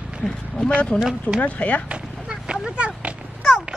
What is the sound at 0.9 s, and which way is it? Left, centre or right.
Speech, left.